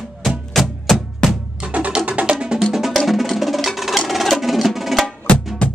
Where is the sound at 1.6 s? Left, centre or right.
Right.